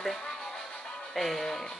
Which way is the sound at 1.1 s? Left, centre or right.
Centre.